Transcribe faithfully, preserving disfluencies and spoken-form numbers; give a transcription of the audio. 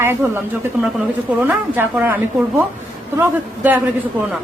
পায়ে ধরলাম যে ওকে তোমরা কোনো কিছু করো না, যা করার আমি করবো, তোমরা ওকে দয়া করে কিছু করো না।